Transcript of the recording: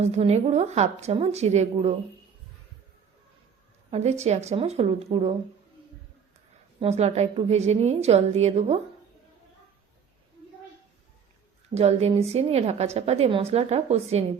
ধনে গুঁড়ো, হাফ চামচ জিরে গুঁড়ো আর দিচ্ছি 1 চামচ হলুদ গুঁড়ো। মশলাটা একটু ভেজে নিয়ে জল দিয়ে দেবো। জল দিয়ে মিশিয়ে নিয়ে ঢাকা চাপা দিয়ে মশলাটা কষিয়ে নিতে।